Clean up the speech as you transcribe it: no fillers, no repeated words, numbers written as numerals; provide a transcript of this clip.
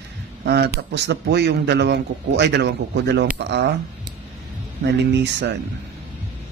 Tapos na po yung dalawang kuko, ay dalawang kuko, dalawang paa nalinisan.